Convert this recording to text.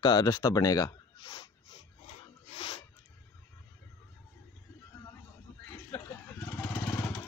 का रास्ता बनेगा।